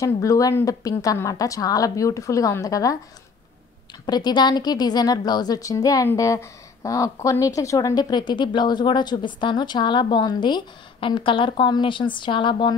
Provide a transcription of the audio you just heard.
Blue and pink అనమాట. చాలా బ్యూటిఫుల్గా ఉంది కదా. ప్రతిదానికి డిజైనర్ బ్లౌజ్ వచ్చింది. అండ్ కొన్నిట్లకి చూడండి, ప్రతిదీ బ్లౌజ్ కూడా చూపిస్తాను, చాలా బాగుంది. And colour combinations చాలా బాగున్నాయి.